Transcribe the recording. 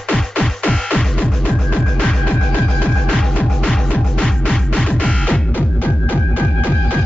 (no speech)